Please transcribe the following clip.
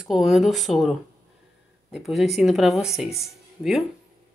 Escoando o soro. Depois eu ensino pra vocês, viu?